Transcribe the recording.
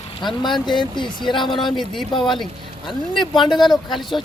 హనుమాన్ జయంతి, శ్రీరామనవమి, దీపావళి అన్ని పండుగలు కలిసి.